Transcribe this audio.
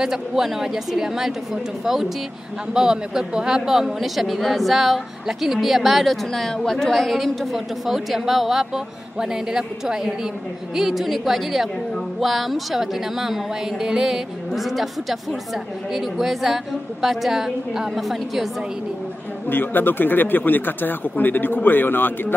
Kuwa na wajasiriamali tofauti tofauti ambao wamekwepo hapa, wameonyesha bidhaa zao, lakini pia bado tuna watoa elimu tofauti tofauti ambao wapo wanaendelea kutoa elimu. Hii tu ni kwa ajili ya kuwaamsha wakina mama waendelee kuzitafuta fursa ili kuweza kupata mafanikio zaidi. Ndio, labda ukiangalia pia kwenye kata yako kuna idadi kubwa ya wanawake.